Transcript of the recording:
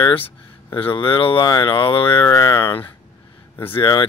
There's a little line all the way around. And see, I only